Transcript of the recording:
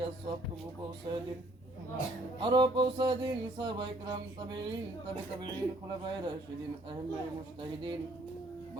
সবটুকু পৌঁছায় দিন, আরো পৌঁছায় দিন সাহাবায়ে কেরাম, তাবেঈন, তাবে তাবেঈন, খুলাফায়ে রাশিদিন, আইম্মায়ে মুজতাহিদিন।